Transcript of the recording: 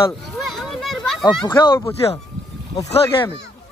يلا انفخيها واربطيها، انفخيها جامد.